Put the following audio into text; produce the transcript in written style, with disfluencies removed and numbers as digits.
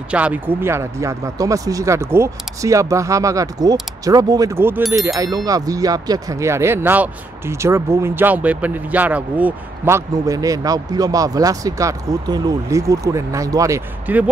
ကြာပြီကိုမရတာဒီဟာဒီမှာ Thomas Sushi ကတကိုစီယာဘန်ဟာမာကတကိုဂျရက်ဘိုဝင်တကိုသွင်းသေးတယ်။အဲ့လုံးက VR ပြတ်ခံခဲ့ရတယ်။နောက်ဒီ Jarrod Bowen ကြောင့်ပဲပင်နတီရတာကို Mark Noble နဲ့နောက်ပြီးတော့မှ Vlasic ကတကိုသွင်းလို့၄ဂိုးတကိုနဲ့နိုင်သွားတယ်။ဒီနေ့။